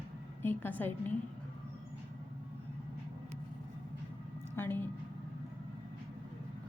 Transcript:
एका साईडने आणि.